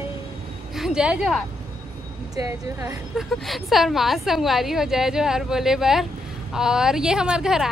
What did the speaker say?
जय जोहार। जय जोहार। शर्मा संगवारी हो जय जोहार बोले बर। और ये हमर घर।